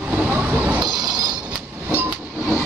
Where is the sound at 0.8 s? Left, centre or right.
Right.